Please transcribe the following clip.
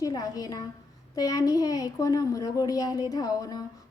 लागेना. तयानी हे ऐकोन मुरगोडी आले धावोन.